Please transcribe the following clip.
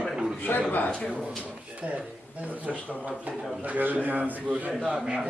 Przerwa. Cztery. Zresztą Wiele miałem zgłosić.